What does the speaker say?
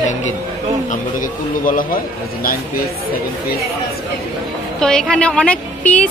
Hanging, আমরা ওটাকে কুল্লু বলা হয়, 9 পিস 7 পিস। তো এখানে অনেক পিস।